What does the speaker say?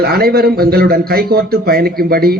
அனைவரும் எங்களுடன் கைகோர்த்து பயணிக்கும்படி.